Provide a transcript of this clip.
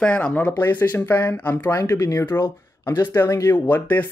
Fan. I'm not a PlayStation fan. I'm trying to be neutral. I'm just telling you what they